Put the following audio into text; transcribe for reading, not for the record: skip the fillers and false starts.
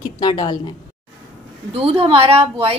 कितना डालना है। दूध हमारा बॉयल।